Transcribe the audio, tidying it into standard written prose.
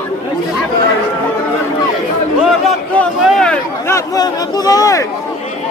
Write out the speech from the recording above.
Ω, λατ' νόμο, λατ' νόμο, από εδώ.